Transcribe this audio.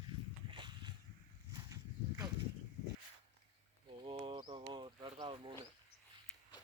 ఒకటి ఒకటి పెడతావు నూనె.